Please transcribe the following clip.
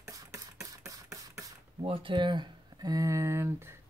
Water and